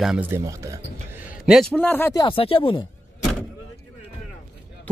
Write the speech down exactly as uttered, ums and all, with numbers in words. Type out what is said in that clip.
Beramiz demoqda. Nechi pul narx aytyapsiz aka buni?